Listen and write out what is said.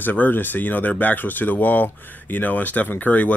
Of urgency. You know, their backs was to the wall, you know, and Stephen Curry